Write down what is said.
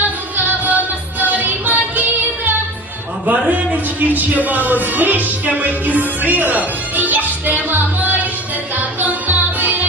Лукаво на столі макітра. А вареничків чимало з вишнями і сиром. Їжте, мамо, їжте, тато, набирайте.